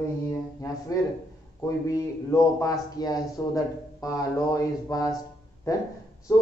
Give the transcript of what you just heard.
गई है, या फिर कोई भी लॉ पास किया है, so that law is passed, then so.